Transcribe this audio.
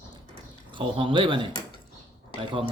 เข้าห้องเลยบัดนี้ ไปห้อง